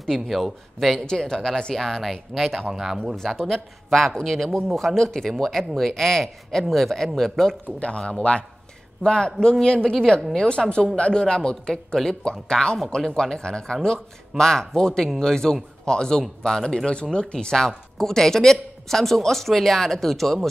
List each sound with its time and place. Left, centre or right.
0.3 s speech: centre
1.0 s speech: centre
2.7 s speech: centre
3.3 s speech: centre
8.1 s speech: left; by 20.3 s centre